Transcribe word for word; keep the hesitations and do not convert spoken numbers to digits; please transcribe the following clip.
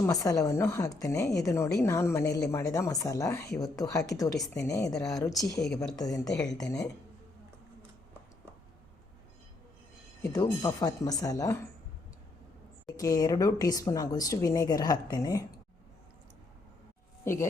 ಮಸಾಲವನ್ನು ಹಾಕ್ತೇನೆ. ಇದು ನೋಡಿ, ನಾನು ಮನೆಯಲ್ಲಿ ಮಾಡಿದ ಮಸಾಲ ಇವತ್ತು ಹಾಕಿ ತೋರಿಸ್ತೇನೆ. ಇದರ ರುಚಿ ಹೇಗೆ ಬರ್ತದೆ ಅಂತ ಹೇಳ್ತೇನೆ. ಇದು ಬಫಾತ್ ಮಸಾಲ. ಅದಕ್ಕೆ ಎರಡು ಟೀ ಸ್ಪೂನ್ ಆಗುವಷ್ಟು ವಿನೆಗರ್ ಹಾಕ್ತೇನೆ. ಈಗ.